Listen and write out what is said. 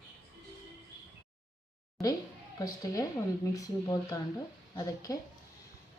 ನೋಡಿ, ಫಸ್ಟಿಗೆ ಒಂದು ಮಿಕ್ಸಿಂಗ್ ಬೌಲ್ ತಗೊಂಡು ಅದಕ್ಕೆ.